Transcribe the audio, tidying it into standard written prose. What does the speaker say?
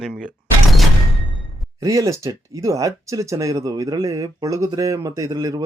ನಿಮಗೆ. Real estate ಇದು actually ಚೆನ್ನಾಗಿರೋದು. ಇದರಲ್ಲಿ ಪಳಗಿದ್ರೆ ಮತ್ತೆ ಇದರಲ್ಲಿರುವ.